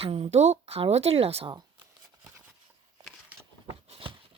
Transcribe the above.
강도 가로질러서.